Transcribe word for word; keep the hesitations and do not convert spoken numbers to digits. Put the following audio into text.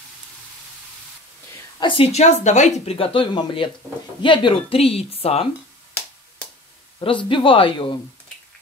А сейчас давайте приготовим омлет. Я беру три яйца, разбиваю.